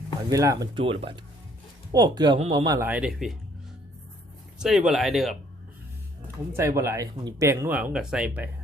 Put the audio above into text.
เวลามันจุแล้วบัด โอ้ เกลือผมเอามาหลายเด้พี่ ใส่บ่หลายเด้อครับ ผมใส่บ่หลาย นี่แป้งนัวผมก็ใส่ไป